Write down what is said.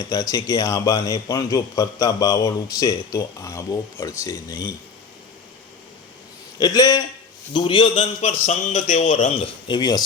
છે કે આંબાને પણ જો ફરતા બાવળ ઉગશે તો આંબો ફળશે નહીં. એટલે દુર્યોધન પર સંગ તેવો રંગ એવી.